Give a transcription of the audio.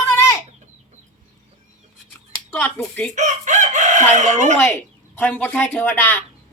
Koj tus kiv, qhov npua lub, qhov npua thaij thev ua da.